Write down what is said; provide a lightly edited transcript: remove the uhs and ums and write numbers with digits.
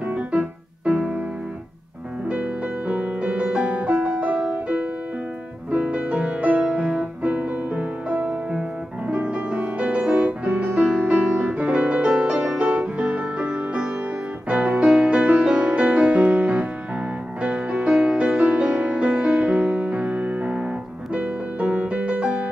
(no speech)